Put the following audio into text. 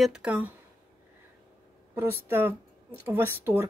Детка просто восторг.